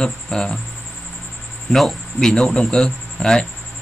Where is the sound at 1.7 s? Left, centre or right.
Centre.